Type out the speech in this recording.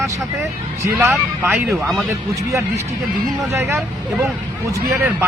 সাথে জেলার বাইরেও আমাদের কোচবিহার ডিস্ট্রিক্টের বিভিন্ন জায়গার এবং কোচবিহারের।